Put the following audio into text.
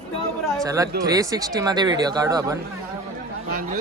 चला, 360 मध्ये व्हिडिओ काढू आपण.